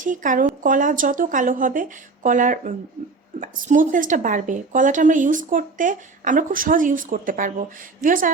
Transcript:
কারণ কলা যত কালো হবে কলার স্মুথনেসটা বাড়বে, কলাটা আমরা খুব সহজ ইউজ করতে পারবো। ভিউয়ার্স।